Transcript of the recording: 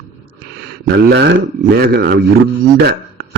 நல்ல மேகம் இருண்ட.